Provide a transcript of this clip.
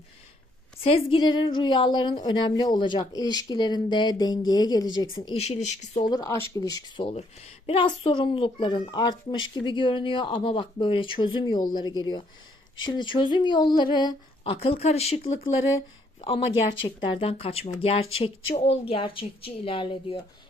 Sezgilerin, rüyaların önemli olacak. İlişkilerinde dengeye geleceksin. İş ilişkisi olur, aşk ilişkisi olur. Biraz sorumlulukların artmış gibi görünüyor ama bak böyle çözüm yolları geliyor. Şimdi çözüm yolları, akıl karışıklıkları ama gerçeklerden kaçma. Gerçekçi ol, gerçekçi ilerle diyor.